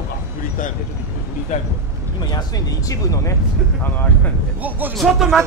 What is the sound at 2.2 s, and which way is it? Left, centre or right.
Speech, left.